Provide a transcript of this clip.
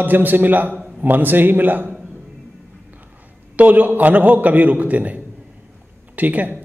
माध्यम से मिला, मन से ही मिला। तो जो अनुभव कभी रुकते नहीं, ठीक है।